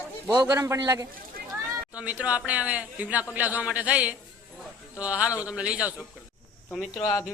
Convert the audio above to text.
બહુ ગરમ પાણી લાગે. તો મિત્રો, આપણે હવે ભીમના પગલા જોવા માટે જઈએ. તો હાલો, હું તમને લઈ જાઉં છું. તો મિત્રો, આ ભીમ.